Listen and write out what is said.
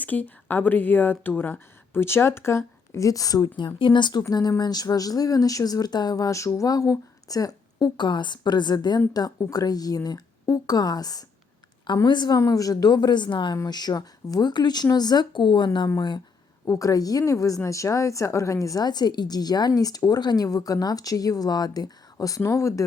Абревіатура. Печатка відсутня. І наступне, не менш важливе, на що звертаю вашу увагу, це указ Президента України. Указ. А ми з вами вже добре знаємо, що виключно законами України визначаються організація і діяльність органів виконавчої влади, основи.